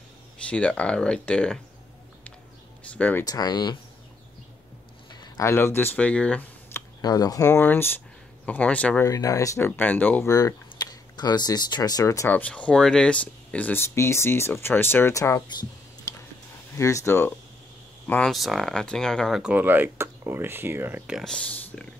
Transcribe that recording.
You see the eye right there? It's very tiny. I love this figure. Now the horns. The horns are very nice. They're bent over because it's Triceratops horridus is a species of Triceratops. Here's the bottom side. I think I gotta go like over here, I guess. There we